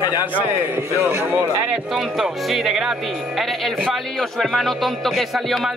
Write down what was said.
Callarse, yo, no mola. Eres tonto, sí, de gratis. Eres el Fali o su hermano tonto que salió mal.